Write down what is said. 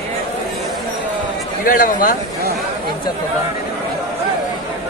ಇವೆರಡಮ್ಮ ఏం చెప్పబ్బా?